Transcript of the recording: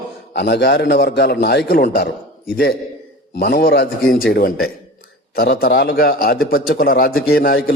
అణగారిన వర్గాల నాయకులు ఉంటారు. ఇదే మనము రాజకీయం చేయడం అంటే. తరతరాలుగా ఆధిపత్య కుల రాజకీయ నాయకులు.